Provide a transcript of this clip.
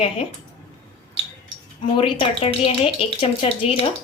आहे. मोहरी तडतडली आहे. 1 चमचा जिरं.